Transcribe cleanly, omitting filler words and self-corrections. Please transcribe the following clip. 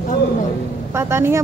Pak Taninya.